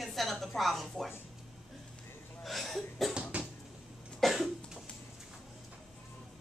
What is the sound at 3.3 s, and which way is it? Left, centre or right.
Dishes, right.